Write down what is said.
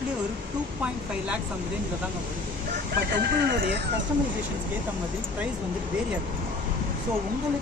ஒரு 2.5 லேக்ஸ் அந்த ரேஞ்சில் தாங்க வருது. பட் உங்களுடைய கஸ்டமைசேஷன்ஸ்க்கு ஏற்ற மாதிரி ப்ரைஸ் வந்துட்டு வேரி ஆகும். ஸோ உங்களுக்கு.